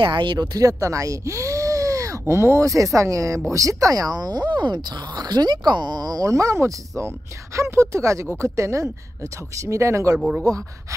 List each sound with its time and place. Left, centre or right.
0.0 s speech: right
0.6 s speech: right
10.1 s speech: centre
10.4 s speech: right